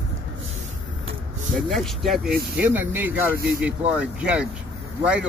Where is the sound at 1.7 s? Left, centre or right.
Centre.